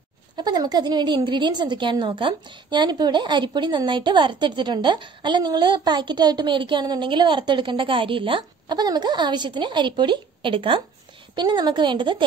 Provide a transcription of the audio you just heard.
അപ്പോൾ നമുക്ക് അതിനുവേണ്ടി ഇൻഗ്രീഡിയൻസ് എന്തൊക്കെയാണെന്ന് നോക്കാം. ഞാനിപ്പോൾ ഇവിടെ അരിപ്പൊടി നന്നായിട്ട് വറുത്തെടുത്തിട്ടുണ്ട്. അല്ല, നിങ്ങൾ പാക്കറ്റായിട്ട് മേടിക്കുകയാണെന്നുണ്ടെങ്കിൽ വറുത്തെടുക്കേണ്ട കാര്യമില്ല. അപ്പോൾ നമുക്ക് ആവശ്യത്തിന് അരിപ്പൊടി എടുക്കാം. പിന്നെ നമുക്ക് വേണ്ടത്